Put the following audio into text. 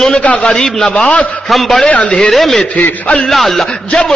उन्होंने कहा गरीब नवाज हम बड़े अंधेरे में थे। अल्लाह अल्लाह। जब।